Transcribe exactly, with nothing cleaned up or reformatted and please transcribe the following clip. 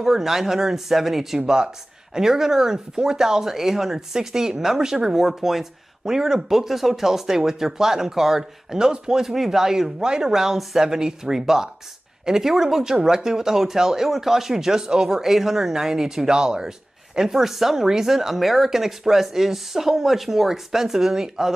Over nine hundred seventy-two bucks, and you're gonna earn four thousand eight hundred sixty membership reward points when you were to book this hotel stay with your Platinum card, and those points would be valued right around seventy-three bucks. And if you were to book directly with the hotel, it would cost you just over eight hundred ninety-two dollars. And for some reason, American Express is so much more expensive than the other